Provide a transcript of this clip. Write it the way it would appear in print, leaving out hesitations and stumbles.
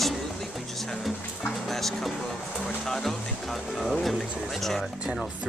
Smoothly. We just had a last cup of cortado and café con leche. 10:03.